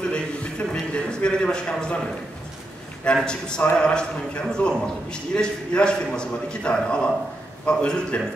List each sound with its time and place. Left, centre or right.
0.1 s a man's voice: centre
3.3 s a man's voice: centre